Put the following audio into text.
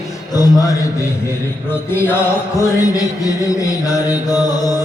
তোমার দেহের প্রতি অক্ষর নেকির মিনার গো।